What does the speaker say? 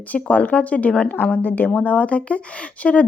কলকার যে ডিমান্ড আমাদের ডেমো দেওয়া থাকে সেটা।